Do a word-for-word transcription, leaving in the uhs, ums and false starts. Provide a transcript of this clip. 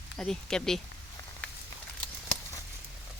เอาดิ เก็บดิ